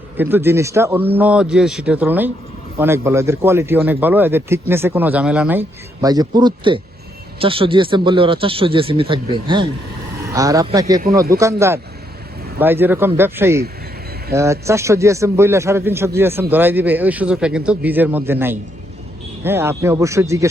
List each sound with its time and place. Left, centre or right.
0.2 s a man's voice: centre